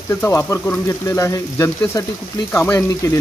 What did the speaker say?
त्याचा वापर करून घेतलेला आहे. जनतेसाठी कुठली कामं यांनी केलेली.